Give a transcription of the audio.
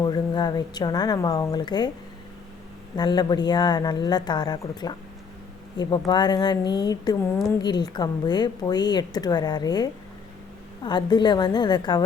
ஒழுங்காக வச்சோன்னா நம்ம அவங்களுக்கு நல்லபடியாக நல்ல தாராக கொடுக்கலாம். இப்போ பாருங்கள், நீட்டு மூங்கில் கம்பு போய் எடுத்துகிட்டு வராரு. அதில் வந்து அந்த கவர்.